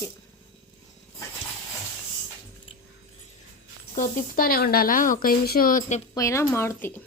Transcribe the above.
So తిప్పుతూనే ఉండాలా, ఒక నిమిషం తిప్పిపోయినా మాడుతాయి.